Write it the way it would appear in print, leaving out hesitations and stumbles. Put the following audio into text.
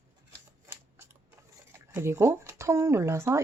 그리고 통 눌러서.